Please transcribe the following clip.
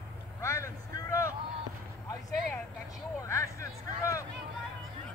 Rylan, scoot up. Isaiah, that's yours. Ashton, scoot up.